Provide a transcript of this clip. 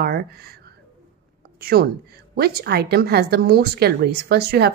Are shown. Which item has the most calories? First you have